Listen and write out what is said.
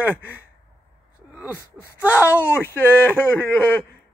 Stało się, że.